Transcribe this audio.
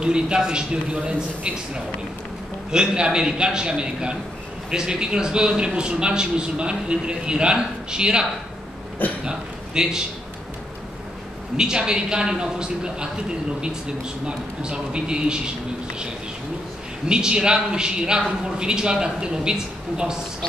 Duritate și de o violență extraordinară între americani și americani, respectiv războiul între musulmani și musulmani, între Iran și Irak. Da? Deci, nici americanii nu au fost încă atât de loviți de musulmani, cum s-au lovit ei înșiși în 1961, nici Iranul și Irakul nu vor fi niciodată atât de loviți cum au